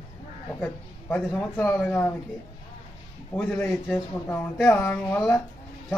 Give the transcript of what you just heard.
ఒక 10 సంవత్సరాలుగా ఆమెకి పూజలు అవి చేసుకుంటా ఉంటే ఆమె వల్ల.